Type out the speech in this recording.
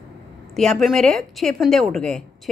तो यहाँ पे मेरे 6 फंदे उठ गए।